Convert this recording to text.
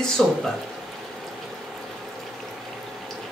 Sopa.